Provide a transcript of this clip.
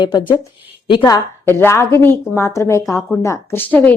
నేపథ్యం. ఇక రాగిణి మాత్రమే కాకుండా కృష్ణవేణి.